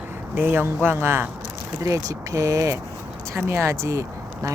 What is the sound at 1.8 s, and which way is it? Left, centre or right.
Speech, right.